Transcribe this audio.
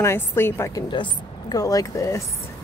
When I sleep, I can just go like this.